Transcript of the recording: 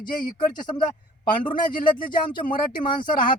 जे इकडचे समजा पांढुर्णा जिल्ह्यातले जे आमचे मराठी माणसं राहतात.